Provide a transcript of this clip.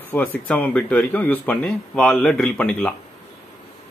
6 mm bit வரைக்கும் use பண்ணி வாலில் ட்ரில் பண்ணிக்கலாம்.